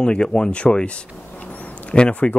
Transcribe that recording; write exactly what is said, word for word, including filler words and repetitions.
Only get one choice. And if we go